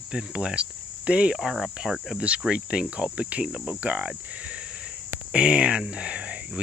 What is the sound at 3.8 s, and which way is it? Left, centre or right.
Speech, right.